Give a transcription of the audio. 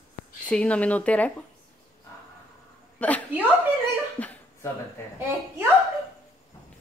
Sí, no minutera, pues. Excuse me, le digo. Sopa entera. Excuse me.